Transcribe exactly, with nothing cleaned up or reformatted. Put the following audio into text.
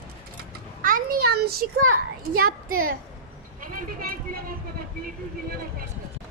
Anne yanlışlıkla yaptı.